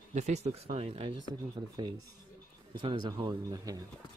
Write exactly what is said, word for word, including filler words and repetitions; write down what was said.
The face looks fine. I'm just looking for the face. This one has a hole in the hair.